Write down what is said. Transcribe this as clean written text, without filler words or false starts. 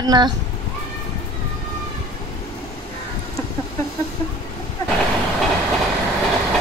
ना।